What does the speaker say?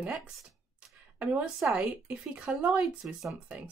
Next. And we want to say if he collides with something.